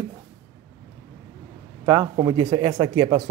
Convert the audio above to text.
Tá? Como eu disse, essa aqui é para